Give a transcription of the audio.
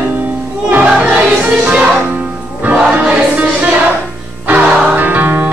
Ładna jesteś jak, ładna jesteś jak, a.